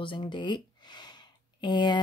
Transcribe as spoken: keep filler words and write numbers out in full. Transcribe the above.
Closing date. And